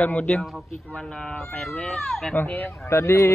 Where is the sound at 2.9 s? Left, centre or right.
Left.